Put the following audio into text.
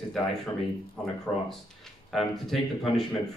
To die for me on a cross, to take the punishment.